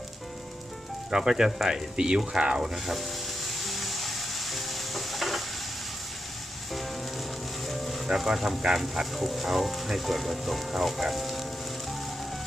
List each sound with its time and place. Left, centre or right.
1.1 s speech: centre
2.7 s music: centre
7.7 s music: centre
8.1 s speech: centre